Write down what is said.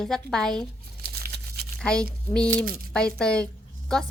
สักใบ ใครมีใบเตยก็